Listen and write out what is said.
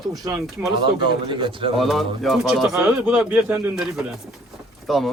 Uçuran kim alırsa o Alan devamını getirebilir. Alan Bu çift yakalasın. kanadı, bu da bir tane dönderi böyle. Tamam.